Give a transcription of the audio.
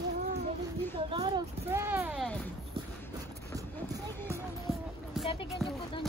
There is a lot of friends. Kaya tignan niyo po doon.